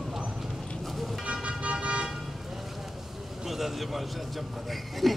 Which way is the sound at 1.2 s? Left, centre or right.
Right.